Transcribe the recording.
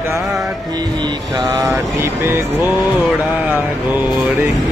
काठी, काठी पे घोड़ा, घोड़े।